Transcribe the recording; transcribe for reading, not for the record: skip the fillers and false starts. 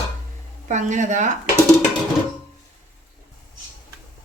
അപ്പം അങ്ങനെ ദാ.